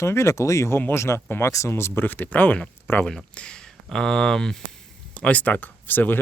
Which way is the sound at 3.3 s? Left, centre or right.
Centre.